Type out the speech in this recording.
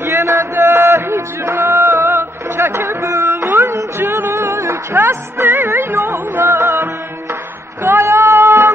Yenə də hicran çəkib qılıncını kəsdi yolları. Qayan.